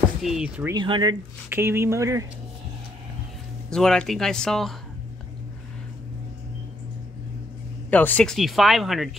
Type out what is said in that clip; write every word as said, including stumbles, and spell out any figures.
sixty-three hundred K V motor is what I think I saw. No, sixty-five hundred.